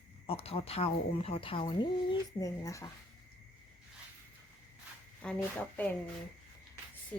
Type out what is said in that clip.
ออกเทาๆ อมเทาๆนิดนึงนะคะ อันนี้ก็เป็น สี